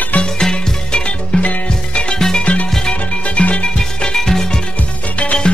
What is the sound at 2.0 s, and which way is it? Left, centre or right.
Music, centre.